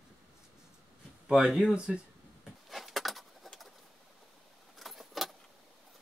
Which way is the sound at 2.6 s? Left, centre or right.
Centre.